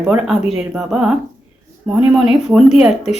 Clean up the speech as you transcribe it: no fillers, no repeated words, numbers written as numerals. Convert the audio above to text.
পর আবিরের বাবা মনে মনে ফোন দিয়ে আটতে।